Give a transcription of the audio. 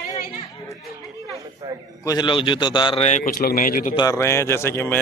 कुछ लोग जूते उतार रहे हैं, कुछ लोग नहीं जूते उतार रहे हैं, जैसे कि मैं।